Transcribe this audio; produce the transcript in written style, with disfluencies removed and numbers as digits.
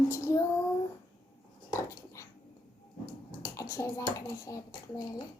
Açılıyor. Açıyoruz arkadaşlar bakın böyle.